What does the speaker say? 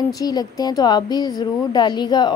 Crunchy लगते हैं, तो आप भी ज़रूर डालिएगा।